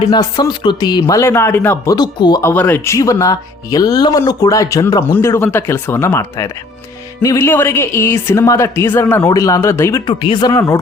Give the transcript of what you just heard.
ಸಂಸ್ಕೃತಿ, ಮಲೆನಾಡಿನ ಬದುಕು, ಅವರ ಜೀವನ ಎಲ್ಲವನ್ನು ಕೂಡ ಜನರ ಮುಂದಿಡುವಂಥ ಕೆಲಸವನ್ನ ಮಾಡ್ತಾ ಇದೆ. ನೀವು ಇಲ್ಲಿಯವರೆಗೆ ಈ ಸಿನಿಮಾದ ಟೀಸರ್ನ ನೋಡಿಲ್ಲ ಅಂದ್ರೆ ದಯವಿಟ್ಟು ಟೀಸರ್ನ.